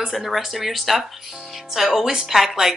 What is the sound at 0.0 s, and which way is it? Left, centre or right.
Speech, centre.